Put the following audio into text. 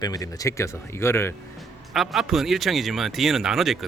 빼면 됩니다. 제껴서 이거를 앞은 1층이지만 뒤에는 나눠져 있거든요.